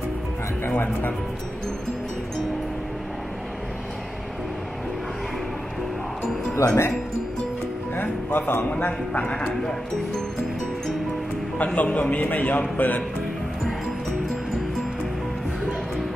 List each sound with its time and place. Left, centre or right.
0.7 s a man's voice: left
6.5 s speech: left
7.9 s music: left
8.6 s speech: left
9.2 s speech: left
11.5 s speech: left